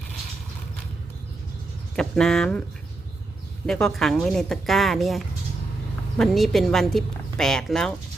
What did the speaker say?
กับน้ำ แล้วก็ขังไว้ในตะกร้าเนี่ย วันนี้เป็นวันที่8แล้ว